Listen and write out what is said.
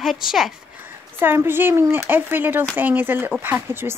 Head chef. So I'm presuming that every little thing is a little package with